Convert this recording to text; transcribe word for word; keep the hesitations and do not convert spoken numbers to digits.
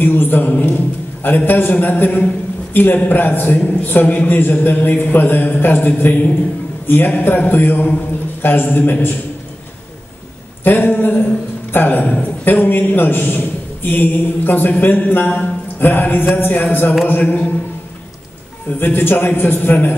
I uzdolnień, ale także na tym, ile pracy solidnej, rzetelnej wkładają w każdy trening i jak traktują każdy mecz. Ten talent, te umiejętności i konsekwentna realizacja założeń wytyczonych przez trenera.